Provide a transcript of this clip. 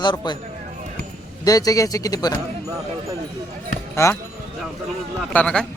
हजार रुपये. द्यायचं घ्यायचं कितीपर्यंत? हा, ना काय?